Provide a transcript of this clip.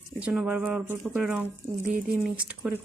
এর জন্য বারবার অল্প অল্প করে রং দিয়ে দিয়ে মিক্সড করে।